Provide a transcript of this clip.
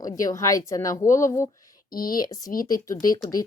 Одягається на голову і світить туди, куди.